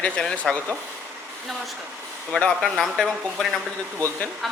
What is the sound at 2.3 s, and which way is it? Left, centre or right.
A woman's voice, centre.